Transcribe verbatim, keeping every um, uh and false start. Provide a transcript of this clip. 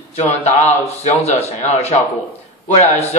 就能达到使用者想要的效果。未来使。